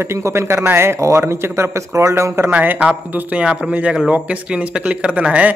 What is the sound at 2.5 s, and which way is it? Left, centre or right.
Speech, right.